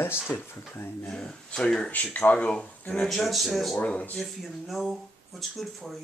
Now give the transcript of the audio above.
Arrested for crying out loud. So your Chicago connection And the judge to New says, Orleans. if you know what's good for you.